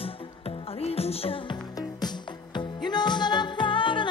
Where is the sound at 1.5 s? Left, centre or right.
Left.